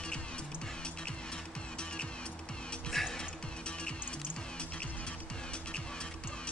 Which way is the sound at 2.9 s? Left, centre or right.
Centre.